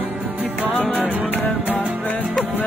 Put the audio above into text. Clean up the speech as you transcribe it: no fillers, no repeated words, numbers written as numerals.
Qui forme un bonheur parfait.